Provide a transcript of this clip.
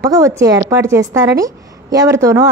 తప్పక వచ్చే ఏర్పాటు చేస్తానని ఎవరితోనో.